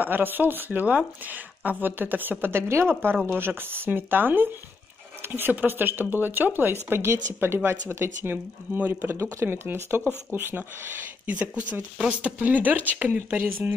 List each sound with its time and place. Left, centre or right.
0.0 s speech: right
9.1 s speech: right